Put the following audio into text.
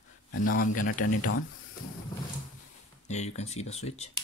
And now I'm gonna turn it on. Here you can see the switch.